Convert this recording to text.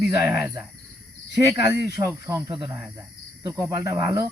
বিজয় হয়ে যায়, সে কাজই সব সংশোধন হয়ে যায়। তোর কপালটা ভালো।